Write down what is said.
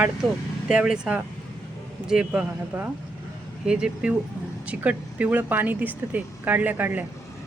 काढतो त्यावेळेस हा जे पहा हे जे चिकट पिवळं पाणी दिसतं ते काढल्या काढल्या.